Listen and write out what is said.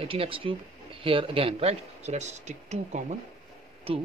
18x cube here again, right? So let's take 2 common, 2.